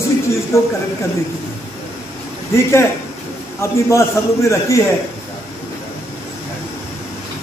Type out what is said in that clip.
चीज को करेक्ट करने के लिए। ठीक है, अपनी बात सब लोगों ने रखी है।